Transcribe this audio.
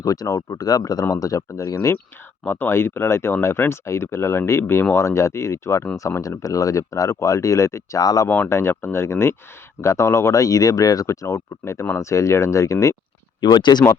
వచ్చిన అవుట్పుట్గా బ్రదర్ మనతో చెప్పడం జరిగింది. మొత్తం 5 పిల్లలు అయితే ఉన్నాయి ఫ్రెండ్స్. 5 పిల్లలండి. భీమవరం జాతి రిచ్ వాటర్కి సంబంధించిన పిల్లలుగా చెప్తున్నారు. క్వాలిటీలు అయితే చాలా బాగుంటాయని చెప్పడం జరిగింది. గతంలో కూడా ఇదే బ్రీడర్కి వచ్చిన అవుట్పుట్ని అయితే మనం సేల్ చేయడం జరిగింది. ఇవి వచ్చేసి మొత్తం.